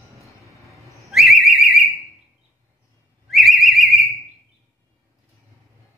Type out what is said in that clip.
(no speech)